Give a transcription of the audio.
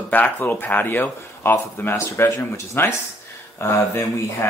Back little patio off of the master bedroom, which is nice. Then we have